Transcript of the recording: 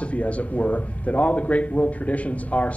as it were, that all the great world traditions are